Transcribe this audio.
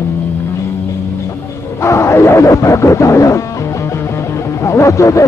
Ayo, Perkutaya. Waktu.